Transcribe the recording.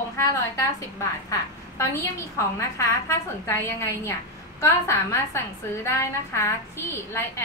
590 บาทค่ะ ตอนนี้ยังมีของนะคะ ถ้าสนใจยังไงเนี่ย ก็สามารถสั่งซื้อได้นะคะที่ LINE.